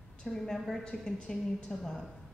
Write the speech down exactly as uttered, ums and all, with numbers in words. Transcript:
To remember to continue to love.